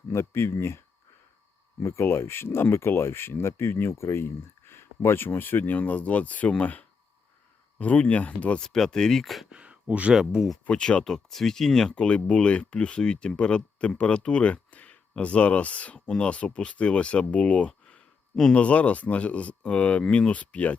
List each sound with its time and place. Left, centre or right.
0.1 s speech: left
1.8 s speech: left
8.6 s speech: centre
9.5 s a sound: right
10.1 s speech: centre
10.7 s speech: centre
18.5 s speech: left